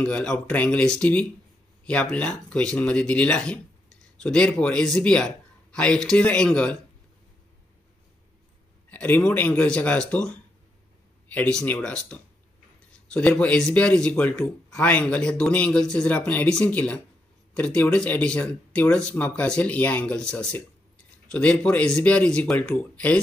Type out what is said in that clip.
Angle of triangle STB हे आपल्याला क्वेश्चनमध्ये दिलेलं आहे. So therefore SBR हा exterior angle remote अँगलच्या काय असतो? ॲडिशन एवढा असतो. So therefore SBR is equal to हा अँगल, ह्या दोन्ही अँगलचं जर आपण ॲडिशन केलं तर तेवढंच ॲडिशन, तेवढंच माप काय असेल? या अँगलचं असेल. So therefore SBR is equal to S.